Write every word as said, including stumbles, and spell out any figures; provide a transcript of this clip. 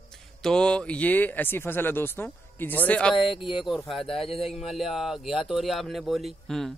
तो ये ऐसी फसल है दोस्तों कि जिससे आप एक ये एक और फायदा है, जैसे कि मान लिया घिया तोरी आपने बोली।